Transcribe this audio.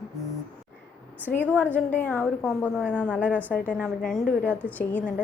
ശ്രീതു അർജുന്റെ ആ ഒരു കോംബോ എന്ന് പറയുന്നത് നല്ല രസമായിട്ട് തന്നെ അവർ രണ്ടുപേരും അത് ചെയ്യുന്നുണ്ട്.